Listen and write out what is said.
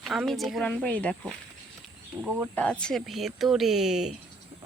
আমি যে গোবর আনবো, এই দেখো গোবরটা আছে ভেতরে।